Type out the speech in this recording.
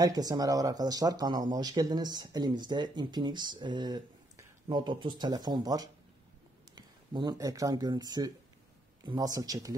Herkese merhaba arkadaşlar, kanalıma hoş geldiniz. Elimizde Infinix Note 30 telefon var. Bunun ekran görüntüsü nasıl çekilir?